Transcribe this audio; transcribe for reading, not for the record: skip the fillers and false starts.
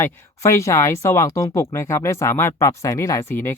ไฟฉายสว่างตรงปกนะครับและสามารถปรับแสงได้หลายสีนะ